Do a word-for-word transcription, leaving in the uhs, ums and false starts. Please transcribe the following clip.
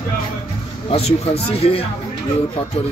As you can see here, the factory.